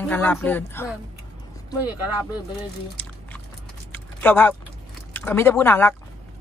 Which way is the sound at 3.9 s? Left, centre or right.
Centre.